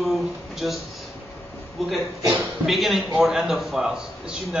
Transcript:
Just look at beginning or end of files. Assume that.